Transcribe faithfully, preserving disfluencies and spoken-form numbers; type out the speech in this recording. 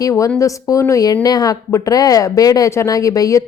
ಒಂದು ಸ್ಪೂನು ಎಣ್ಣೆ ಹಾಕ್ಬಿಟ್ರೆ ಬೇಳೆ ಚೆನ್ನಾಗಿ ಬೇಯುತ್ತೆ.